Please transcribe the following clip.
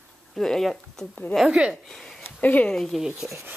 Okay.